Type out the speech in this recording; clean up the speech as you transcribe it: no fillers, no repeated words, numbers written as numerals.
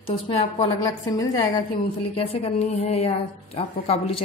तो उसमें आपको अलग अलग से मिल जाएगा कि मूंगफली कैसे करनी है या आपको काबुली।